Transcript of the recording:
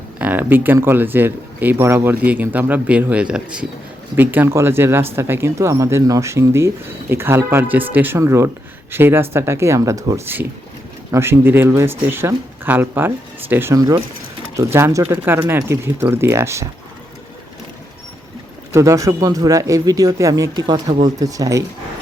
বিজ্ঞান কলেজের এই বরাবর দিয়ে কিন্তু আমরা বের হয়ে যাচ্ছি। বিজ্ঞান কলেজের রাস্তাটা কিন্তু আমাদের নরসিংদী এই খালপাড় যে স্টেশন রোড, সেই রাস্তাটাকেই আমরা ধরছি। Narsingdi railway station, Khalpar station road. তো যানজটের কারণে আর কি ভেতর দিয়ে আসা। তো দর্শক বন্ধুরা, এই ভিডিওতে আমি একটি কথা বলতে চাই।